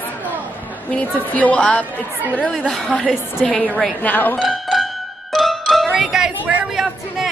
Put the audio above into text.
We need to fuel up. It's literally the hottest day right now. All right guys, where are we off to next?